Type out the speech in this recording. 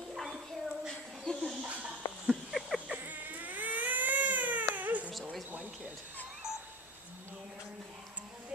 I tell you. There's always one kid.